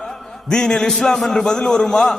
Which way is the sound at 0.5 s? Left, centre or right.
Left.